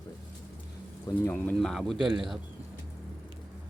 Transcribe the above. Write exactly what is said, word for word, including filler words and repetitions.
คนหยองมันหมาบูเดิลเลยครับ